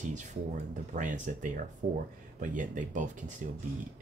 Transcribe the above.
for the brands that they are for, but yet they both can still be